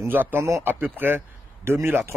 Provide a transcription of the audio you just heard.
Nous attendons à peu près 2000 à 3000.